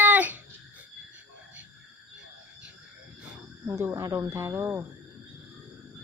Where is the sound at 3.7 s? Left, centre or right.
Right.